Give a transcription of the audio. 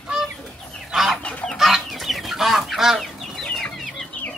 (no speech)